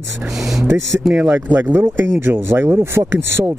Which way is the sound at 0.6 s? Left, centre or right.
Right.